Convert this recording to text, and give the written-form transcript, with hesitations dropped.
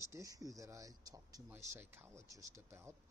Issue that I talked to my psychologist about.